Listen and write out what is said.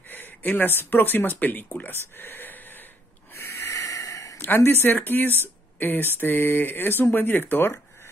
En las próximas películas. Andy Serkis es un buen director.